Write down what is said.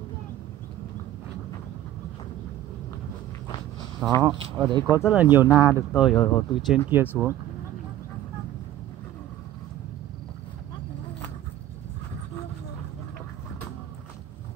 Đó, ở đấy có rất là nhiều na được tời ở từ trên kia xuống.